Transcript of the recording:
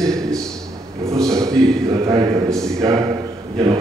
Της, καθώς αυτή κρατάει τα μυστικά για να